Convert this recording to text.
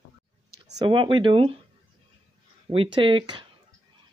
So what we do, we take